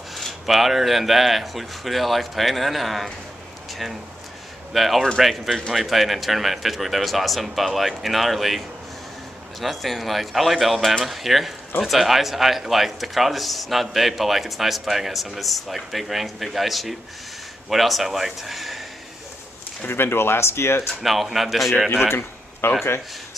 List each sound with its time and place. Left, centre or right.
0.5 s speech: centre
4.7 s speech: centre
19.9 s speech: left
21.0 s speech: centre
21.9 s speech: left